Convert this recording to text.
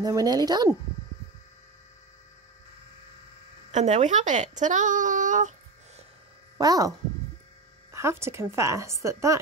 And then we're nearly done. And there we have it. Ta-da! Well, I have to confess that that